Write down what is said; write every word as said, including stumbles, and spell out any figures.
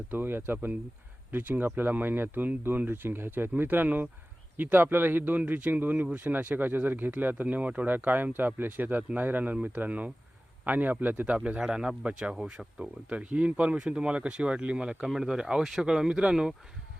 तो याचा पण ड्रिचिंग आपल्याला महिन्यातून दोन ड्रिचिंग घ्यायचे आहेत मित्रांनो. इथं आपल्याला ही दोन ड्रिचिंग दोन्ही बुरशीनाशकाच्या जर घेतल्या तर नेमाटोड हा कायमचा आपल्या शेतात नाही राहणार मित्रांनो आणि आपल्या तिथं आपल्या झाडांना बचाव होऊ शकतो. तर ही इन्फॉर्मेशन तुम्हाला कशी वाटली मला कमेंटद्वारे अवश्य कळवा मित्रांनो.